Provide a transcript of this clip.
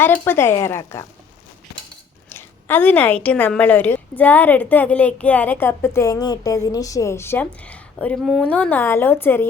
അരപ്പ് തയ്യാറാക്കാം. അതിനായിട്ട് നമ്മളൊരു ജാറെടുത്ത് അതിലേക്ക് അര കപ്പ് തേങ്ങ ഇട്ടതിന് ശേഷം ഒരു മൂന്നോ നാലോ ചെറിയ